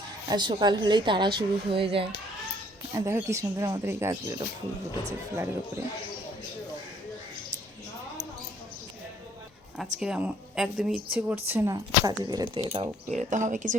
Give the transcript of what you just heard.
আর সকাল হলেই তাড়া শুরু হয়ে যায়। আর দেখো কি সুন্দর আমাদের এই গাছগুলোটা ফুল ফুটেছে ফ্ল্যাটের উপরে। আজকে এমন একদমই ইচ্ছে করছে না কাজে বেরোতে, তাও বেরোতে হবে কিছু।